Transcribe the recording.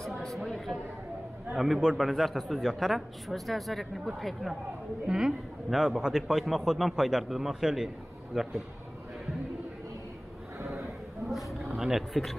امی بورد به نظر از تو زیادتره؟ 16,000 یک بورد پای کنم. نه، به خاطر پایت ما خود من پای درد، ما خیلی زرد. من یک فکر.